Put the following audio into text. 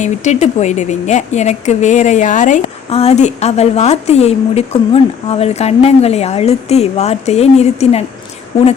விட்டுட்டு போயிடுவீங்க. எனக்கு வேற யாரை? ஆதி அவள் வார்த்தையை முடிக்கும் முன் அவள் கன்னங்களை அழுத்தி வார்த்தையை நிறுத்தினான். உனக்கு.